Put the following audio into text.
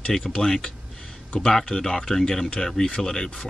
Take a blank, go back to the doctor and get him to refill it out for.